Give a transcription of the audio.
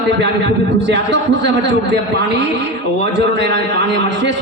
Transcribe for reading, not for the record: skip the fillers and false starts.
আমি খুবই খুশি, এত খুশি আমার চোখ দিয়ে পানি অজর নেই, পানি আমার শেষ।